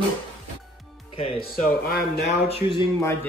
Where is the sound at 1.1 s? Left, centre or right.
Centre.